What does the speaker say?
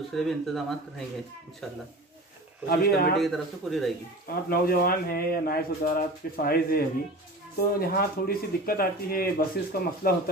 दूसरे भी इंतजाम रहेंगे इंशाअल्लाह। अभी कमेटी की तरफ से पूरी रहेगी। आप नौजवान हैं या नायब सदारत पे फाइज है अभी, तो यहाँ थोड़ी सी दिक्कत आती है, बसेस का मसला होता।